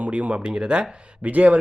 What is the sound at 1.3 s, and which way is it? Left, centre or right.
Speech, right.